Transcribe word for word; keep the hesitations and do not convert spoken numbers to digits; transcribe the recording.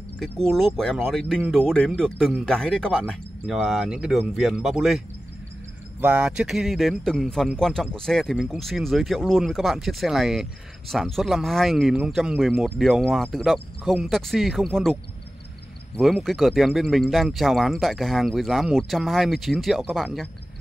Cái cua lốp của em nó đây đinh đố đếm được từng cái đấy các bạn này, và những cái đường viền ba bô lê. Và trước khi đi đến từng phần quan trọng của xe thì mình cũng xin giới thiệu luôn với các bạn chiếc xe này sản xuất năm hai nghìn không trăm mười một, điều hòa tự động, không taxi, không khoan đục. Với một cái cửa tiền bên mình đang chào bán tại cửa hàng với giá một trăm hai mươi chín triệu các bạn nhé.